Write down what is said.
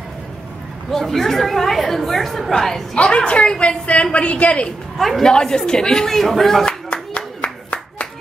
Well, if you're surprised, then we're surprised. I'll be Terry Winston. What are you getting? No, I'm just kidding. Really, really.